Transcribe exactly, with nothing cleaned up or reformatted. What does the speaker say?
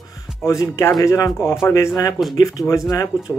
और उस दिन क्या भेजना है, उनको ऑफर भेजना है, कुछ गिफ्ट भेजना है, कुछ।